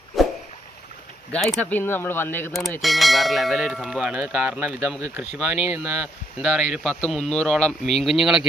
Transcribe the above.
Guys, അപ്പോൾ ഇന്ന് നമ്മൾ വന്നേക്കുന്നതെന്ന് വെച്ച് കഴിഞ്ഞാൽ വേറെ ലെവലൊരു സംഭവമാണ്. കാരണം ഇത് നമുക്ക് കൃഷിഭവനിൽ നിന്ന് എന്താ പറയുക ഒരു 100-300ഓളം മീൻകുഞ്ഞുങ്ങളെ.